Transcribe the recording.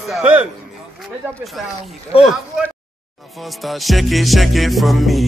Hey. Leta pesa yangu. Oh. First start, shake it, shake it for me.